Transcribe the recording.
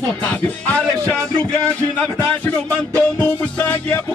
Confortável. Alexandre o Grande, na verdade, meu mano, tô no Mustang, é.